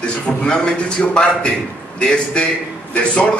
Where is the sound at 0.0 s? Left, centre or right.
Centre.